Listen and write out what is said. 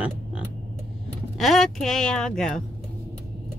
Okay, I'll go.